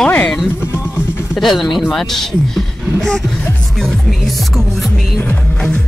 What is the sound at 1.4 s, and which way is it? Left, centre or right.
Speech, centre.